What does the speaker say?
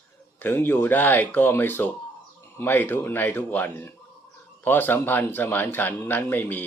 ถึงอยู่ได้ก็ไม่สุข ไม่ทุในทุกวัน เพราะสัมพันธ์สมานฉันท์นั้นไม่มี